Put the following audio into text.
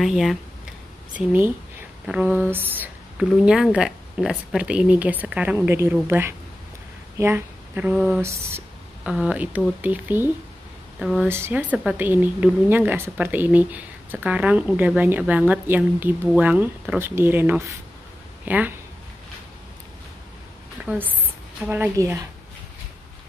Ya, sini. Terus dulunya nggak seperti ini guys, sekarang udah dirubah ya. Terus itu TV. Terus ya seperti ini, dulunya nggak seperti ini, sekarang udah banyak banget yang dibuang terus direnov ya. Terus apa lagi ya?